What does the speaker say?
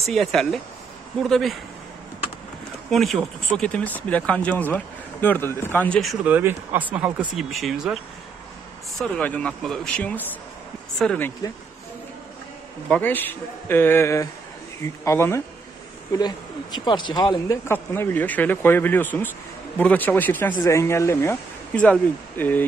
Yeterli. Burada bir 12 voltluk soketimiz, bir de kancamız var. 4 adet kanca. Şurada da bir asma halkası gibi bir şeyimiz var. Sarı aydınlatmalı ışığımız. Sarı renkli. Bagaj alanı böyle iki parça halinde katlanabiliyor. Şöyle koyabiliyorsunuz. Burada çalışırken size engellemiyor. Güzel bir